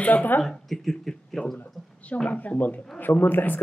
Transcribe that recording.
ኪድ፣ ኪድ፣ ኪድ፣ ኪድ። ሸሞንተ። ሸሞንተ። ሸሞንተ ሒዝካ።